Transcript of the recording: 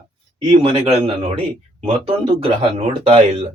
ಈ ಮನೆಗಳನ್ನ ನೋಡಿ ಮತ್ತೊಂದು ಗ್ರಹ ನೋಡ್ತಾ ಇಲ್ಲ.